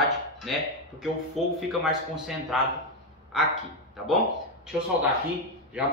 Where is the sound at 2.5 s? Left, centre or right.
Centre.